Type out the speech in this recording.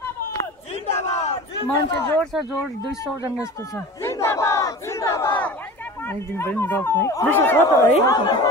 मान्छे जोड छ जोड, 200 जना जस्तो छ। एक दिन पनि गफ है, 200 छ त है।